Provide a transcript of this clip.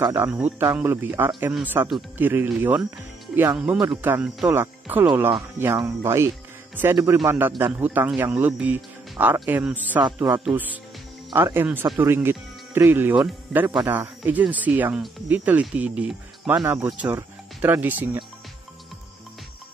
Keadaan hutang melebihi RM1 trilion yang memerlukan tolak kelola yang baik. Saya diberi mandat dan hutang yang lebih RM1 ringgit trilion daripada agensi yang diteliti di mana bocor tradisinya.